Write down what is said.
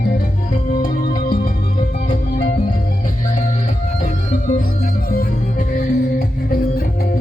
(no speech)